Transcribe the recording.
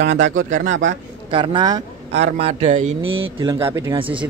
Jangan takut, karena apa? Karena armada ini dilengkapi dengan CCTV.